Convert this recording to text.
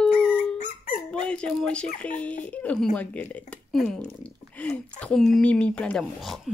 Bonjour mon chéri. Moi gueulette. Trop mimi, plein d'amour.